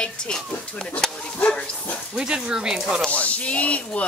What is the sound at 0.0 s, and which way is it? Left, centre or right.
Speech, centre.